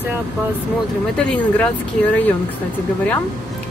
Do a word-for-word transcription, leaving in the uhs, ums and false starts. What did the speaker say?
Посмотрим. Это Ленинградский район, кстати говоря.